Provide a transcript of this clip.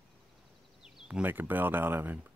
Make a belt out of him.